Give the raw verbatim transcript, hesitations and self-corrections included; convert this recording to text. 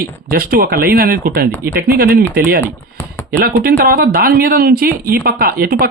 Just ఒక line అనేది కుట్టండి. ఈ టెక్నిక్ అనేది మీకు తెలియాలి. ఇలా కుట్టిన తర్వాత దాని మీద నుంచి ఈ పక్క ఎటు పక్క.